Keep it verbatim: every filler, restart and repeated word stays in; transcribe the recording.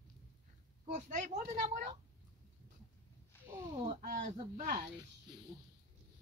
گشنه برد نمورو؟ اوه از برشو.